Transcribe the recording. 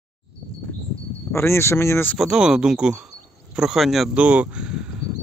Раніше мені не спадало на думку прохання до.